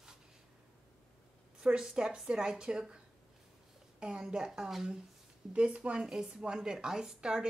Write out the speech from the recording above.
First steps that I took, and this one is one that I started.